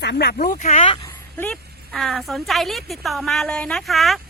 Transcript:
สำหรับลูกค้ารีบ สนใจรีบติดต่อมาเลยนะคะ